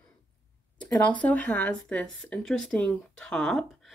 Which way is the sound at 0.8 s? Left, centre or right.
Left.